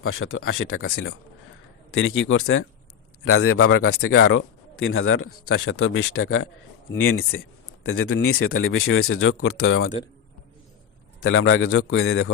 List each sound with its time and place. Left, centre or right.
0.0 s speech: left
2.0 s a man's voice: left
11.2 s speech: left